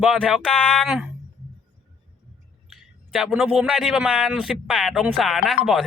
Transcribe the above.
เบาะแถวกลาง จับอุณหภูมิได้ที่ประมาณ 18 องศานะเบาะ